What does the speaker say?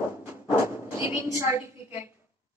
Leaving certificate.